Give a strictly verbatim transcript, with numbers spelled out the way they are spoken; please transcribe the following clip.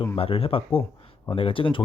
좀 말을 해봤고 어, 내가 찍은.